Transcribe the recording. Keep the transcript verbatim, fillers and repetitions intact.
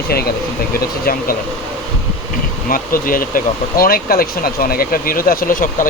Sari collection থাকবে। এটা হচ্ছে জাম কালার, মাত্র দুই হাজার টাকা অফার। অনেক কালেকশন আছে, অনেক। একটা ভিডিওতে আসলে সব কালেকশন।